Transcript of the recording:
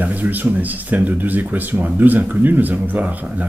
La résolution d'un système de deux équations à deux inconnues, nous allons voir la